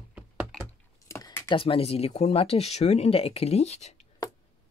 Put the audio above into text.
Dass meine Silikonmatte schön in der Ecke liegt.